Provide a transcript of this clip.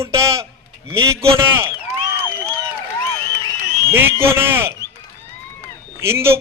మీకు కూడా హిందూ.